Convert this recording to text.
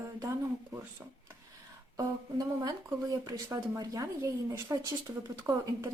Даного курсу. На момент, коли я прийшла до Мар'яни, я її знайшла чисто випадково в інтернеті.